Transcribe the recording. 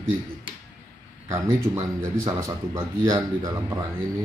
Gitu. Kami cuma menjadi salah satu bagian di dalam perang ini.